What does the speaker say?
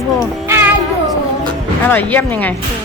อร่อยเยี่ยมยังไง?